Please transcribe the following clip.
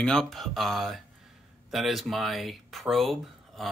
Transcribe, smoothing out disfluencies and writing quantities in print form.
Up, that is my probe.